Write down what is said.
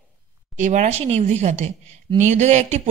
এবার আসি নিউ দীঘাতে। নিউ দীঘায় একটি।